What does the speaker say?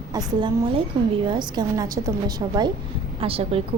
আসসালামু আলাইকুম ভিউয়ার্স, কেমন আছো তোমরা সবাই? আশা করি খুব